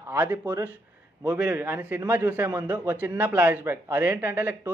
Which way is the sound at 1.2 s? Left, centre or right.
Centre.